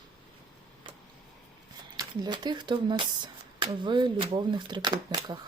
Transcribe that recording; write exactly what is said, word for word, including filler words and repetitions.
Для тих, хто в нас в любовних трикутниках.